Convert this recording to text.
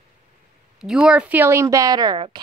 You are feeling better.